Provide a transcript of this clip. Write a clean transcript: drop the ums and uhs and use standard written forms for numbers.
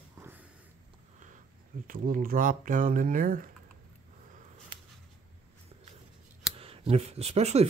Just a little drop down in there. And especially if